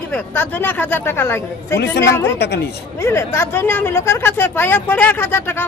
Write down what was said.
তার জন্য 1000 টাকা লাগবে। পুলিশের নাম করে টাকা নিয়েছে, বুঝলে? তার জন্য আমি লোকের কাছে পাইয়ে পড়ে 1000 টাকা।